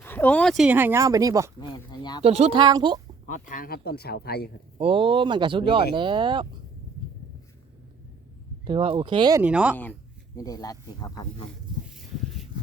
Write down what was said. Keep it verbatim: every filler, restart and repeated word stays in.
โอ้สี่ให้ยาวแบบนี้บ่ แม่นพยายาม จนสุดทางพุ ฮอดทางครับต้นเสาไฟอยู่ โอ้มันก็สุดยอดแล้ว ถือว่าโอเคนี่เนาะ แม่นนี่ได้รักที่เขาพังให้